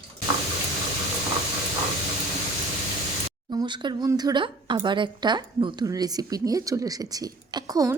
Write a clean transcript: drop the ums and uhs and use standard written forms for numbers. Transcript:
নমস্কার বন্ধুরা, আবার একটা নতুন রেসিপি নিয়ে চলে এসেছি। এখন।